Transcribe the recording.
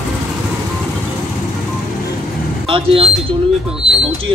आज यहाँ चिचोली में पहुँची।